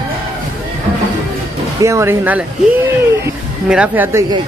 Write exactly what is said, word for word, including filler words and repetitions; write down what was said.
Bien originales. Mira, fíjate que,